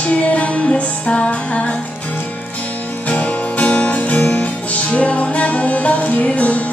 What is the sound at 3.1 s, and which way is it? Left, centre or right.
Music, left.